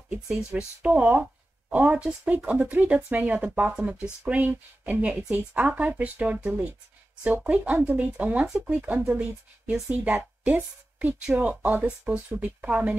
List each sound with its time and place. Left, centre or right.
0.1 s speech: centre
4.8 s speech: right
8.5 s a woman's voice: centre